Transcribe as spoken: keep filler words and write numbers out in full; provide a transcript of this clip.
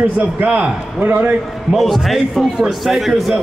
Of God. What are they? Most hateful forsakers of